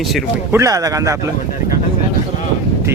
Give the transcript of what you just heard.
300 रुपये. कुठला आता कांदा आपला? ठीक.